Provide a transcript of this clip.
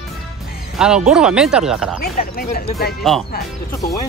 ゴルフはメンタルだから。メンタル大事です。うん。はい。ちょっと応援。